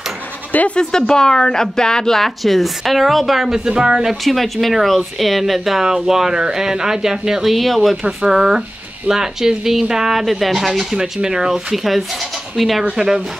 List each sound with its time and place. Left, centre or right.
0.7 s speech: centre
3.5 s speech: centre
4.1 s speech: centre
7.5 s speech: centre
7.9 s speech: centre
11.2 s speech: centre
11.7 s speech: centre
12.9 s speech: centre